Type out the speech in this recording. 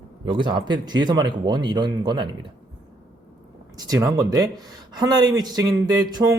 여기서 앞에 뒤에서 말한 그 one 이런 건 아닙니다. 지칭을 한 건데 하나님이 지칭인데 총.